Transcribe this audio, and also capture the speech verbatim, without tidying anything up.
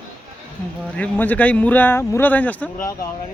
बरं, हे म्हणजे काही मुरा मुराच आहे जास्त? मुरा, गावरानी.